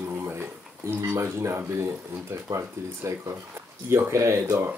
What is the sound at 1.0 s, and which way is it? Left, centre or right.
Speech, right.